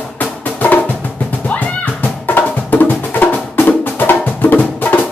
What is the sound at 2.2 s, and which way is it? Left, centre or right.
Music, left.